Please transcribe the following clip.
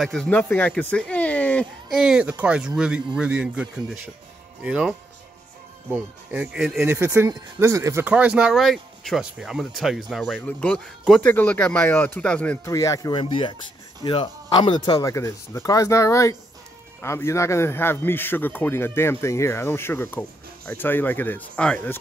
Like, there's nothing I can say, The car is really, really in good condition, you know? Boom. And if it's in, listen, if the car is not right, trust me, I'm going to tell you it's not right. Look, go take a look at my 2003 Acura MDX. You know, I'm going to tell it like it is. If the car's not right, you're not going to have me sugarcoating a damn thing here. I don't sugarcoat. I tell you like it is. All right, let's